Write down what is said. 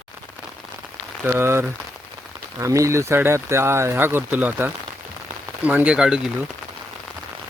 तर आम्ही इलो सड्यात त्या ह्या करतलो आता मानगे काढू गेलो.